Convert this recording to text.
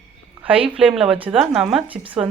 High ஃப்ளேமில் வச்சு தான் நம்ம சிப்ஸ் வந்து.